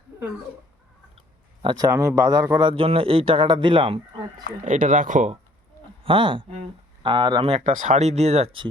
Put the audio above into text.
আচ্ছা, আমি বাজার করার জন্য এই টাকাটা দিলাম। আচ্ছা। এটা রাখো, হ্যাঁ। আর আমি একটা শাড়ি দিয়ে যাচ্ছি।